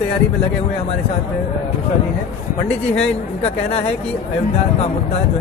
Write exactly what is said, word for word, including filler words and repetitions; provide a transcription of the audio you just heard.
तैयारी में लगे हुए हैं। हमारे साथ मिश्रा जी हैं, पंडित जी हैं। इनका कहना है कि अयोध्या का मुद्दा जो।